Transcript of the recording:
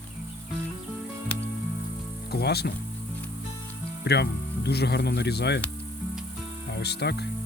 Класно. Прям дуже гарно нарізає. А ось так.